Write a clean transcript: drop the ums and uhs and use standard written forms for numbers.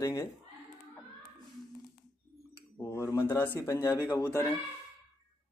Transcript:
करेंगे। और मद्रासी पंजाबी कबूतर हैं।